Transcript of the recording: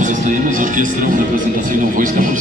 Zostajemy z orkiestrą reprezentacyjną Wojska Polskiego.